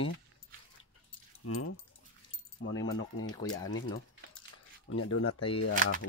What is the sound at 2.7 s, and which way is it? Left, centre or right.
Speech, left.